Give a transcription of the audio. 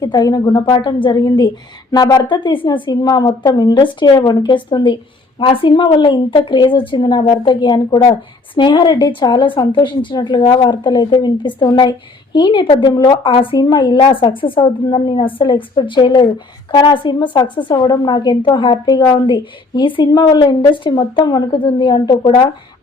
తగిన గుణపాఠం జరిగింది. నా భర్త తీసిన సినిమా మొత్తం ఇండస్ట్రీ వణికేస్తుంది. ఆ సినిమా వల్ల ఇంత క్రేజ్ వచ్చింది నా భర్తకి అని కూడా స్నేహారెడ్డి చాలా సంతోషించినట్లుగా వార్తలు అయితే వినిపిస్తున్నాయి. ఈ నేపథ్యంలో ఆ సినిమా ఇలా సక్సెస్ అవుతుందని నేను అస్సలు ఎక్స్పెక్ట్ చేయలేదు. కానీ ఆ సినిమా సక్సెస్ అవ్వడం నాకు ఎంతో హ్యాపీగా ఉంది. ఈ సినిమా వల్ల ఇండస్ట్రీ మొత్తం వణుకుతుంది అంటూ కూడా.